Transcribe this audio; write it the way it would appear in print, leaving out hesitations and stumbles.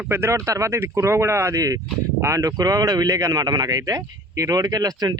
పెద్ద రోడ్ తర్వాత ఇది కురవగూడ అది అండ్ కురవగూడ విలేజ్ అనమాట మనకైతే. ఈ రోడ్డుకి వెళ్ళి వస్తుంటే.